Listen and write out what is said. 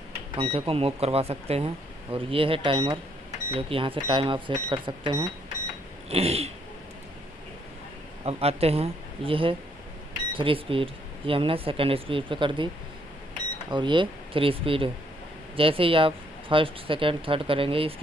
पंखे को मूव करवा सकते हैं। और ये है टाइमर, जो कि यहाँ से टाइम आप सेट कर सकते हैं। अब आते हैं, ये है 3 स्पीड, ये हमने सेकंड स्पीड पे कर दी और ये 3 स्पीड है। जैसे ही आप first second third करेंगे इसकी।